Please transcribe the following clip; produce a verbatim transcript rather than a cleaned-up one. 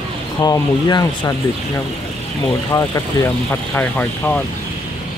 คอหมูย่างซาดิสครับ หมูทอดกระเทียม ผัดไทยหอยทอด